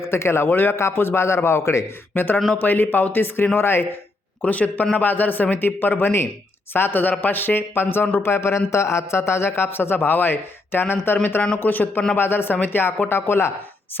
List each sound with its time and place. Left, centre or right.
0.0 s a man's voice: left
4.4 s a man's voice: left